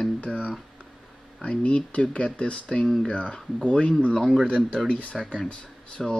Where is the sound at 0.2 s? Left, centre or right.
Left.